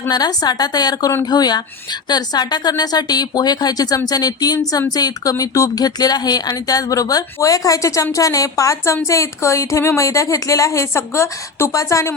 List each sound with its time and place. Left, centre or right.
0.1 s a woman's voice: left